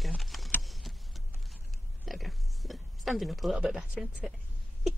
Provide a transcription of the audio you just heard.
There we go. Standing up a little bit better, isn't it?